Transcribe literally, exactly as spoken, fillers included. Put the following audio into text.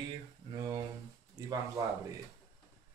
No, e vamos lá abrir.